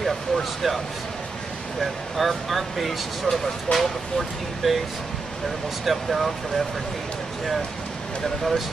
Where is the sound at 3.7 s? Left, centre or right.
Left.